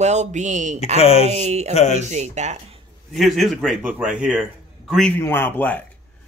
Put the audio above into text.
Well-being. I appreciate that. Here's a great book right here, Grieving While Black.